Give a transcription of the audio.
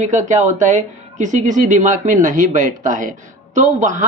का क्या होता है, किसी किसी दिमाग में नहीं बैठता है, तो वहां।